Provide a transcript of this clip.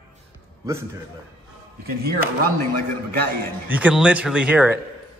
Listen to it, look. You can hear it running like a Bugatti engine. You can literally hear it.